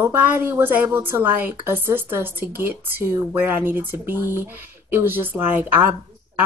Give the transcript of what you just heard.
Nobody was able to like assist us to get to where I needed to be. It was just like I